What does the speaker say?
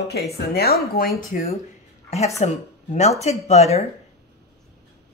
Okay, so now I have some melted butter.